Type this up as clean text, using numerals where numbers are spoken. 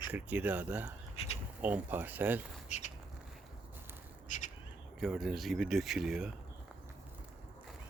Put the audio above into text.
47 ada 10 parsel gördüğünüz gibi dökülüyor.